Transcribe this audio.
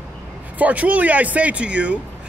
For truly I say to you,